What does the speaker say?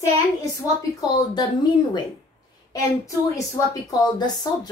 10 is what we call the minuend, and 2 is what we call the